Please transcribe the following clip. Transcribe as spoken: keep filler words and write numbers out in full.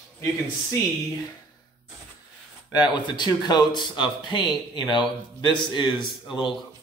You can see that with the two coats of paint, you know, this is a little